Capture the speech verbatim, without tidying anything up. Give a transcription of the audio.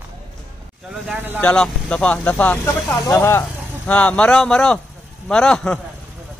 चलो चलो दफा दफा दफा। हाँ मरो मरो मरो।